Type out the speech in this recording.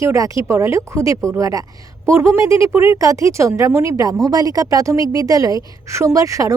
রাখি পরালো খুদে পড়ুয়ারা। পূর্ব মেদিনীপুরের কাঁথি চন্দ্রামণি ব্রাহ্মবালিকা প্রাথমিক বিদ্যালয়ে সোমবার।